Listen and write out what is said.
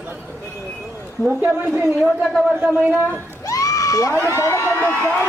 ముఖ్యమంత్రి నియోజకవర్గమైన వాళ్ళు 11 సార్లు.